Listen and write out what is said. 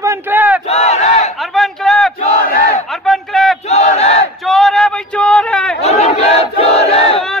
Urban clap चोर है, urban clap चोर है, अर्बन क्लैप चोर है, चोर है भाई चोर है, अर्बन क्लैप चोर है।